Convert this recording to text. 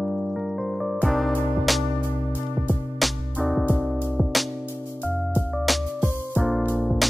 (no speech)